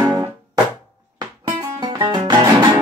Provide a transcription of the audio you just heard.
(no speech)